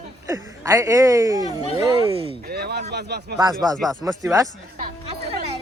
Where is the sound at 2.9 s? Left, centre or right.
Right.